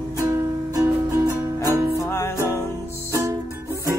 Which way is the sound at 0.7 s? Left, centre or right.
Right.